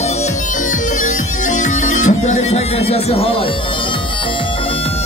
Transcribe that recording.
Türklerin tek neşesi halay.